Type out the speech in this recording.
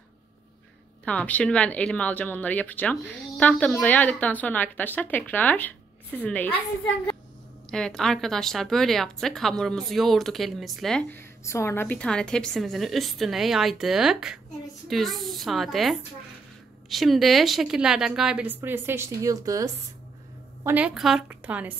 Tamam, şimdi ben elime alacağım, onları yapacağım. Tahtamıza yaydıktan sonra arkadaşlar tekrar sizinleyiz. Anne sen Evet arkadaşlar, böyle yaptık. Hamurumuzu yoğurduk elimizle. Sonra bir tane tepsimizin üstüne yaydık. Evet, şimdi Düz, sade. Şimdi şekillerden Gaybelis buraya seçti yıldız. O ne? Kar tanesi.